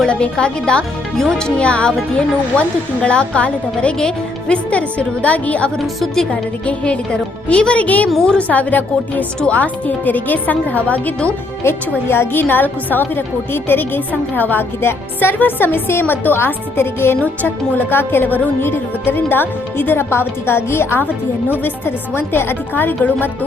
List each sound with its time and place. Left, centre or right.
0.1 s a woman's voice: left
3.9 s speech: centre
4.5 s a woman's voice: left
5.8 s a woman's voice: centre
6.3 s a woman's voice: left
11.6 s a woman's voice: left
14.8 s speech: left
17.2 s speech: left